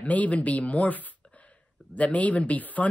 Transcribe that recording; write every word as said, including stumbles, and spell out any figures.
May even be more f- that may even be fun.